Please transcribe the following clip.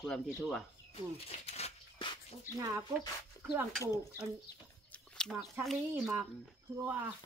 ເພື່ອມທີ່ທົ່ວ. ກົກຫຍ້າ ກົກເຄື່ອງປູກ ອັນ ໝາກສາລີ ໝາກຖົ່ວ.